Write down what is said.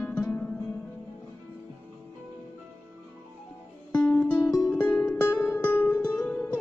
(no speech)